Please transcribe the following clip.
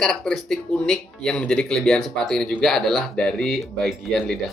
Karakteristik unik yang menjadi kelebihan sepatu ini juga adalah dari bagian lidah.